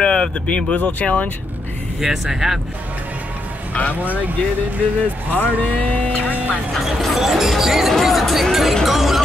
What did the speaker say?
Of the Bean Boozled Challenge? Yes, I have. I want to get into this party.